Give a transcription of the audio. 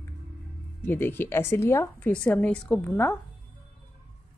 ये देखिए ऐसे लिया, फिर से हमने इसको बुना।